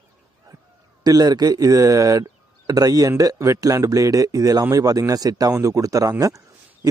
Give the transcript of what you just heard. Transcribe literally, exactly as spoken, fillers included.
டில்லருக்கு இது try and wetland blade இது எல்லாமே பார்த்தீங்கன்னா செட்டாக வந்து கொடுத்துறாங்க.